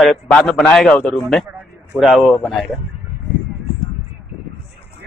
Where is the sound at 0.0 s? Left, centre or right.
Centre.